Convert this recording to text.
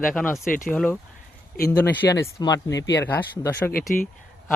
দেখানো হচ্ছে এটি হলো ইন্দোনেশিয়ান স্মার্ট নেপিয়ার ঘাস। দর্শক, এটি